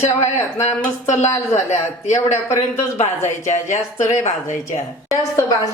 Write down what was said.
शेवया ना मस्त लाल झाल्यात, एवढ्यापर्यंतच भाजायच्या, जास्त नाही भाजायच्या. जास्त.